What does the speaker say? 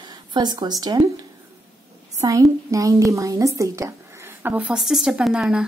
First question, sine 90 minus theta. അപ്പോൾ first step എന്താണ്?